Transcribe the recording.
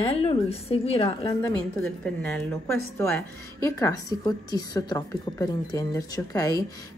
Lui seguirà l'andamento del pennello. Questo è il classico tissotropico, per intenderci, ok?